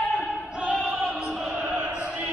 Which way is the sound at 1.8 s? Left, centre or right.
Centre.